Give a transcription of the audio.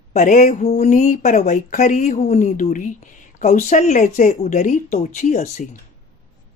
परे हुनी परवैखरी हुनी दुरी, कौसल्येचे उदरी तोची असे.